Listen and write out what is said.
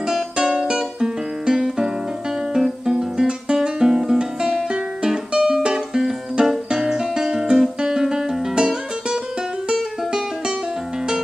(no speech)